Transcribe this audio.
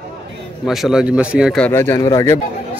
माशाल्लाह जी मस्तियाँ कर रहा है जानवर आगे।